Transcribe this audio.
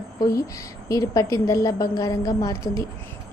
పోయి మీరు పట్టిందల్లా బంగారంగా మారుతుంది.